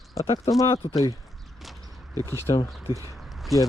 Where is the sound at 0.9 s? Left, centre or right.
Left.